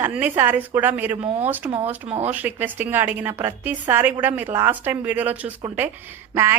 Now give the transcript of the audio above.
అన్ని శారీస్ కూడా మీరు most most most రిక్వెస్టింగ్గా అడిగిన ప్రతి సారీ కూడా మీరు లాస్ట్ టైం వీడియోలో చూసుకుంటే.